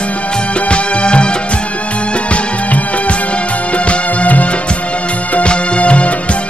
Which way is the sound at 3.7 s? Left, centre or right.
Left.